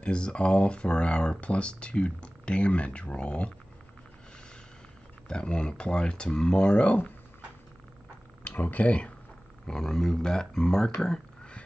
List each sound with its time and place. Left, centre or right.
0.0 s speech: centre
5.3 s speech: centre
8.5 s speech: left
9.7 s speech: centre